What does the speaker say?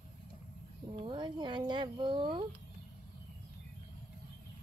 អូយឆ្ងាញ់ណាស់ប៊ូ។